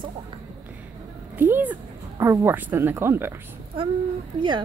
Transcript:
Sock. These are worse than the Converse. Yeah.